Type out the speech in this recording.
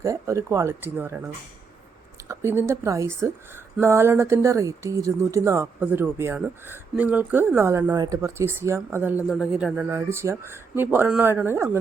ഒരു ക്വാളിറ്റി എന്ന് പറയുന്നത്. അപ്പോൾ ഇതിന്റെ പ്രൈസ് നാലെണ്ണത്തിന്റെ റേറ്റ് 240 രൂപയാണ്. നിങ്ങൾക്ക് നാലെണ്ണമായിട്ട് പർച്ചേസ് ചെയ്യാം, അതല്ലെന്നുണ്ടെങ്കിൽ രണ്ടെണ്ണമായിട്ട് ചെയ്യാം. ഇനിയിപ്പോൾ ഒരെണ്ണമായിട്ടുണ്ടെങ്കിൽ അങ്ങനെ.